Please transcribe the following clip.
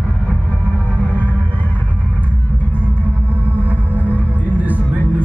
In this magnificent